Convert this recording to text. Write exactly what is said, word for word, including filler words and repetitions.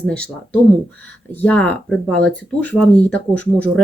Знайшла. Тому я придбала цю туш, вам її також можу.